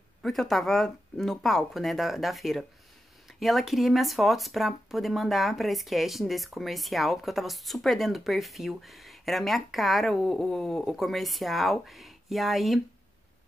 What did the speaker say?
Porque eu tava no palco, né, da feira. E ela queria minhas fotos pra poder mandar pra esse casting desse comercial, porque eu tava super dentro do perfil, era minha cara o comercial. E aí.